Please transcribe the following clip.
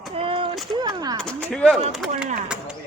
เออมันเชื่องอ่ะมันไม่ เชื่อง กลัวคนอ่ะ